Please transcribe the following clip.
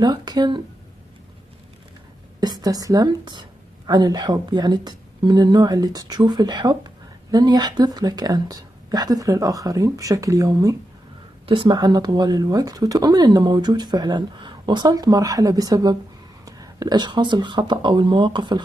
لكن استسلمت عن الحب، يعني من النوع اللي تشوف الحب لن يحدث لك أنت، يحدث للآخرين بشكل يومي، تسمع عنه طوال الوقت وتؤمن أنه موجود فعلا. وصلت مرحلة بسبب الأشخاص الخطأ أو المواقف.